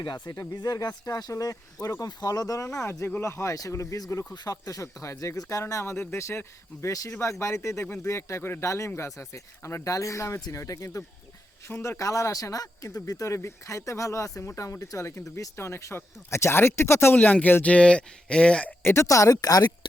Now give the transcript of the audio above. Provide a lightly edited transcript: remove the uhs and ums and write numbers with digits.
গাছ, এটা বীজের গাছটা আসলে ওরকম ফলও ধরে না, যেগুলো হয় সেগুলো বীজগুলো খুব শক্ত শক্ত হয়, যে কারণে আমাদের দেশের বেশিরভাগ বাড়িতেই দেখবেন দুই একটা করে ডালিম গাছ আছে, আমরা ডালিম নামে চিনি। ওইটা কিন্তু সুন্দর কালার আসে না, কিন্তু ভিতরে খাইতে ভালো আছে, মোটামুটি চলে, কিন্তু বীজটা অনেক শক্ত। আচ্ছা, আরেকটি কথা বলি আঙ্কেল, যে এটা তো আরেক আরেক।